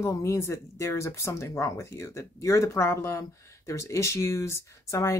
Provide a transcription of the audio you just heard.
Means that there is something wrong with you, that you're the problem, there's issues, somebody